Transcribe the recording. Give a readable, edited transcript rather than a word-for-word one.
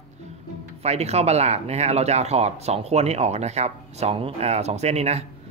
ไฟที่เข้า ballast นะฮะเราจะเอาถอด 2 ขั้วนี้ออกนะครับ2เส้นนี้นะ